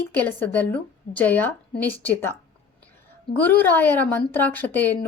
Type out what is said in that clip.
ಕೆಲಸದಲ್ಲೂ ಜಯ ನಿಶ್ಚಿತ. ಗುರುರಾಯರ ಮಂತ್ರಾಕ್ಷತೆಯನ್ನು.